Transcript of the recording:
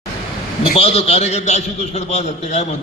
मी पाहतो कार्यकर्ते आशुतोषकडे पाहतात, ते काय म्हणतात.